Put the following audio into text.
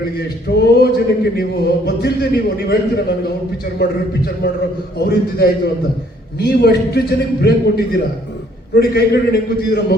ಎಷ್ಟೋ ಜನಕ್ಕೆ ನೀವು ಗೊತ್ತಿಲ್ಲದೆ ನೀವು ಹೇಳ್ತೀರ, ನನಗೆ ಅವ್ರು ಪಿಕ್ಚರ್ ಮಾಡ್ರು, ಇವ್ರು ಪಿಕ್ಚರ್ ಮಾಡ್ರು, ಅವ್ರಿಂದ ಇದಾಯ್ತು ಅಂತ. ನೀವು ಅಷ್ಟು ಜನಕ್ಕೆ ಬ್ರೇಕ್ ಕೊಟ್ಟಿದ್ದೀರಾ ನೋಡಿ. ಕೈ ಕಡೆ ಹೆಂಗ್ ಕೂತಿದ್ದೀರಾ.